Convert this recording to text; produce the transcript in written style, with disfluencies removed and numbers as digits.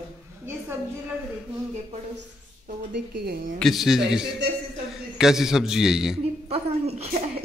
ये सब्जी लग रही थी उनके पड़ोस, तो वो देख के गए हैं। किस चीज की? देसी सब्जी। कैसी सब्जी है ये? ये पता नहीं क्या है।